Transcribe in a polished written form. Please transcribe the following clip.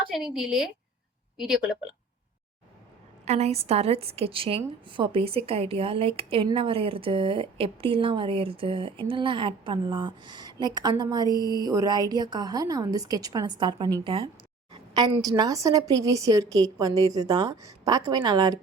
Any delay, வீடியோக்குள்ளே போகலாம். And I started sketching for basic idea, like என்ன வரைகிறது, எப்படிலாம் வரைகிறது, என்னெல்லாம் ஆட் பண்ணலாம், லைக் அந்த மாதிரி ஒரு ஐடியாக்காக நான் வந்து ஸ்கெட்ச் பண்ண ஸ்டார்ட் பண்ணிட்டேன். அண்ட் நான் சொன்ன previous year cake வந்து இதுதான். பார்க்கவே நல்லாயிருக்கு.